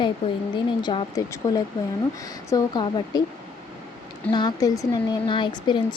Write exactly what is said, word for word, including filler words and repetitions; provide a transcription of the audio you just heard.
అయిపోయింది, నేను job తెచ్చుకోలేకపోయాను. So కాబట్టి నాకు తెలిసిన నా ఎక్స్పీరియన్స్.